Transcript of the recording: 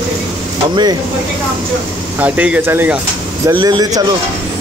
Mummy, हाँ ठीक है, चलेगा, जल्दी जल्दी चलो.